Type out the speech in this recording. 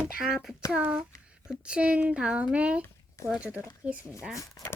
다 붙인 다음에 보여주도록 하겠습니다.